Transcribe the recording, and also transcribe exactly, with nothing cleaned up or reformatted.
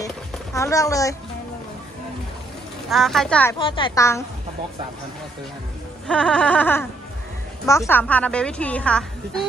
เอาเลือกเลย อ่าใครจ่ายพ่อจ่ายตังค์ ถ้าบล็อกสามพันพ่อซื้อให้ บล็อกสามพันเบวิทีค่ะ